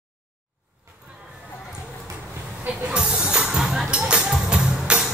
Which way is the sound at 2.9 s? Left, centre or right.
Centre.